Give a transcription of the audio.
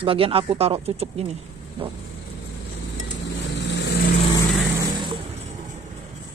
Sebagian aku taruh cucuk gini. Tuh.